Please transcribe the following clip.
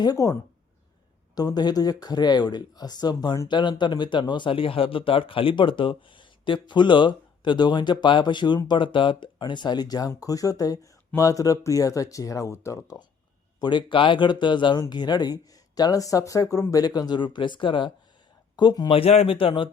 हे कोण? तो म्हणतो, हे तुझे खरे आई वडील. असं म्हटल्यानंतर मित्रांनो, सायलीच्या हातातलं ताट खाली पडतं, ते फुलं त्या दोघांच्या पायापाशी येऊन पडतात आणि सायली जाम खुश होते. मात्र प्रियाचा चेहरा उतरतो. पुढे काय घडतं जाणून घेणारी चॅनल सबस्क्राईब करून बेल आयकॉन जरूर प्रेस करा. खूप मजा आहे मित्रांनो.